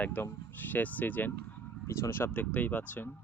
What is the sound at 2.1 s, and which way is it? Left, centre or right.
Speech, left.